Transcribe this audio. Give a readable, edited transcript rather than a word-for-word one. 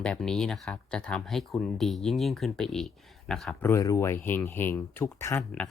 แบบนี้นะครับจะทำให้คุณดียิ่งยิ่งขึ้นไปอีกนะครับรวยๆเฮงๆทุกท่านนะ